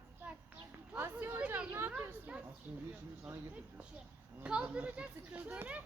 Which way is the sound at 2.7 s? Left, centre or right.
Centre.